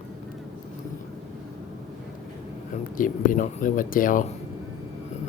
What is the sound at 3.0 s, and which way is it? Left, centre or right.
Speech, left.